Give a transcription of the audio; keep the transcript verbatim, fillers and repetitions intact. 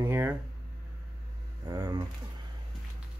Here. Um,